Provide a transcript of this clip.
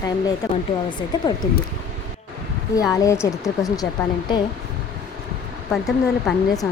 టైంలో అయితే 1-2 అవర్స్ అయితే పడుతుంది. ఈ ఆలయ చరిత్ర కోసం చెప్పాలంటే 1912.